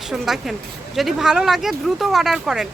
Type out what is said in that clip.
দেখেন, যদি ভালো লাগে দ্রুত অর্ডার করেন।